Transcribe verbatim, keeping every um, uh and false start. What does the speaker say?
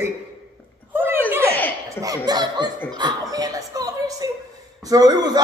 Who is that? Is that Douglas? Oh man, let's go over here and see. So it was.